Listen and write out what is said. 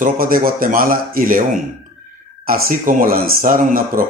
Tropas de Guatemala y León, así como lanzaron una